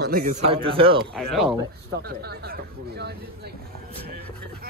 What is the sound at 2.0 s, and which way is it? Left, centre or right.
Speech, right.